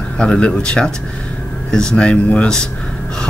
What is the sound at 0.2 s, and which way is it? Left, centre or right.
Speech, centre.